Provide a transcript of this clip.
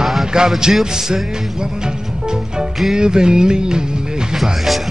I got a gypsy woman giving me advice.